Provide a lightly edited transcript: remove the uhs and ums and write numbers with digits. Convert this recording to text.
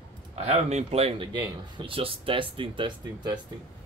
I haven't been playing the game. It's just testing, testing, testing.